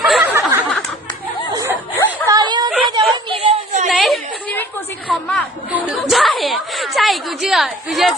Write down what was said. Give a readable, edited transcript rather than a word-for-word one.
ตอนนี้มันก็จะไม่มีเรื่อง ไหน ชีวิตกูซิทคอมมาก ใช่ ใช่กูเชื่อ กูเชื่อ